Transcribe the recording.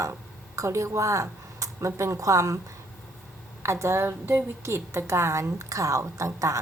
เขาเรียกว่า มันเป็นความ อาจจะด้วยวิกฤตการณ์ข่าวต่างๆ